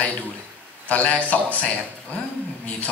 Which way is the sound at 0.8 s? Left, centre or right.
Left.